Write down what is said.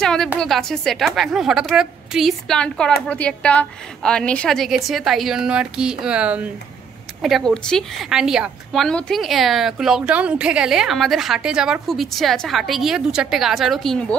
আমাদের পুরো গাছের সেট আপ। এখন হঠাৎ করে ট্রিজ প্লান্ট করার প্রতি একটা নেশা জেগেছে, তাই জন্য আর কি এটা করছি। And yeah, one more thing, lockdown উঠে গেলে আমাদের হাটে যাওয়ার খুব ইচ্ছে আছে। হাটে গিয়ে দু চারটে গাছ আরও কিনবো।